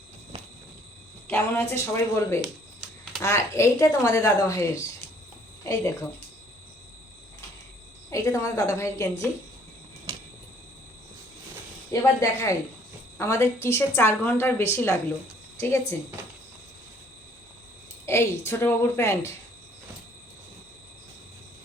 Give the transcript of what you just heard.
কেমন হয়েছে সবাই বলবে। আর এইটা তোমাদের দাদা ভাইয়ের, এই দেখো, এইটা তোমাদের দাদা ভাইয়ের গেঞ্জি। এবার দেখাই আমাদের কিসে 4 ঘন্টার বেশি লাগলো, ঠিক আছে? এই ছোটোবাবুর প্যান্ট।